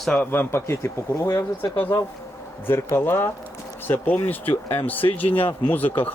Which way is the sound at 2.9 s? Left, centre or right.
Left.